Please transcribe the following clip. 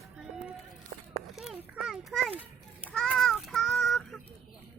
Khai, khai, kha, kha.